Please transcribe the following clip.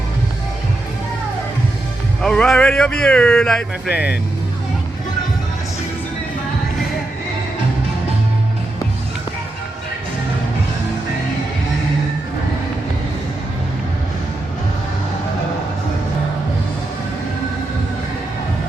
Alright, ready over here, light, my friend.